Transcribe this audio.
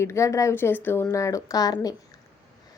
గా డ్రైవ్ చేస్తూ ఉన్నాడు కార్ని.